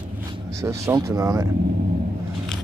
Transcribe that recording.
It says something on it.